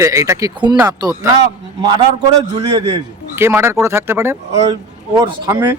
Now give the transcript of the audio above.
এটা কি খুন না আত্মহত্যা? না, মার্ডার করে ঝুলিয়ে দিয়েছে। কে মার্ডার করে থাকতে পারে? ওই ওর স্বামী।